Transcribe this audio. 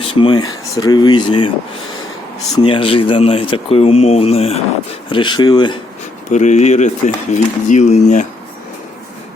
Ми з ревізією, з неожиданою такою умовною, вирішили перевірити відділення.